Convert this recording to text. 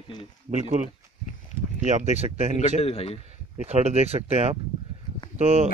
बिल्कुल ये आप देख सकते हैं नीचे ये खड़ देख सकते हैं आप। तो।